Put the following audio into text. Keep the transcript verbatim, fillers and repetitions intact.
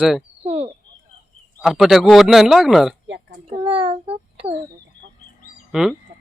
अरे पण त्या गोड नाही लागणार. हम्म?